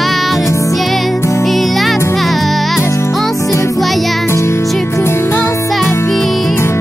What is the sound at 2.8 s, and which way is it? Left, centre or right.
Music, left.